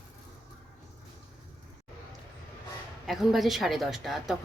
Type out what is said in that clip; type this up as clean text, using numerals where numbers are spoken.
এখন বাজে 10:30। তখন।